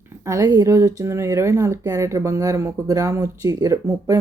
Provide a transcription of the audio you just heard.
అలాగే ఈరోజు వచ్చింది 24 క్యారెట్ల బంగారం ఒక గ్రాము వచ్చి 30.